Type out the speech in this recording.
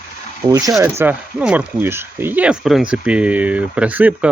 Получається, ну, маркуєш. Є, в принципі, присипка.